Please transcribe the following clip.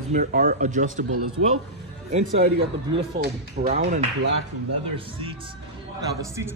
Are adjustable as well. Inside you got the beautiful brown and black leather seats. Now the seats